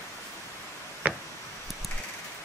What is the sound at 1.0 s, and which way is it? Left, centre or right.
Tick-tock, right.